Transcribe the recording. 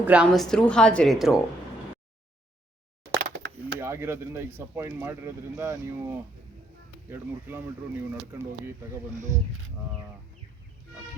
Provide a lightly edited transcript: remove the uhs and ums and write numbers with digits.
ಗ್ರಾಮಸ್ಥರು ಹಾಜರಿದ್ದರು. ಇಲ್ಲಿ ಆಗಿರೋದ್ರಿಂದ, ಈಗ ಸಬ್ ಪಾಯಿಂಟ್ ಮಾಡಿರೋದ್ರಿಂದ ನೀವು 2-3 ಕಿಲೋಮೀಟ್ರು ನೀವು ನಡ್ಕೊಂಡು ಹೋಗಿ ತಗೊಬಂದು.